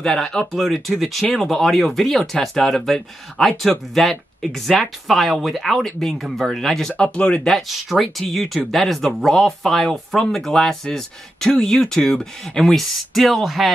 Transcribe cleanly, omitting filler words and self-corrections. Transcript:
That I uploaded to the channel, the audio video test out of it, I took that exact file without it being converted. I just uploaded that straight to YouTube. That is the raw file from the glasses to YouTube, and we still had